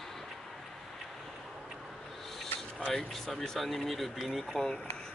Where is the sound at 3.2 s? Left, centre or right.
Centre.